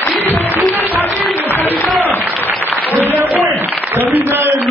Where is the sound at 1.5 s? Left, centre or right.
Left.